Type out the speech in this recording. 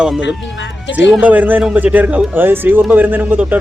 വന്നതും. ശ്രീകുറുമ്പ വരുന്നതിന് മുമ്പ് ചെട്ടിയാർക്കാവ്, അതായത് ശ്രീകുറുമ്പ വരുന്നതിന് മുമ്പ് തൊട്ടടുത്ത്.